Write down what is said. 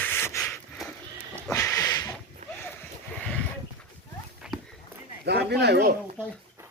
आम्ही नाही हो.